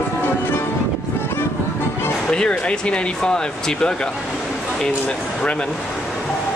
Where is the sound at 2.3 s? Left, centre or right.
Centre.